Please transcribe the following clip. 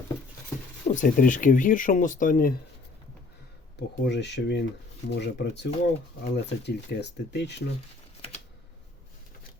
Ну, цей трішки в гіршому стані. Похоже, що він може працював, але це тільки естетично.